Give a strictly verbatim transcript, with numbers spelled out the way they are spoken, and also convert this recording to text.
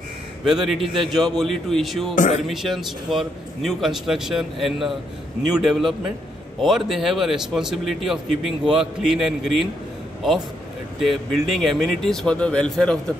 Whether it is their job only to issue permissions for new construction and uh, new development, or they have a responsibility of keeping Goa clean and green, of uh, building amenities for the welfare of the.